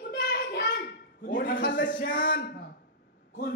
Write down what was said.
कुठे आहे ध्यान? कोणी खाल्लं शान? कोण?